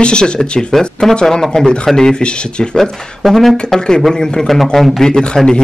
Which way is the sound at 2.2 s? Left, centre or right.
Left.